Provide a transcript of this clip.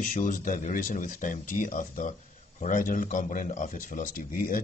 Shows the variation with time t of the horizontal component of its velocity vh.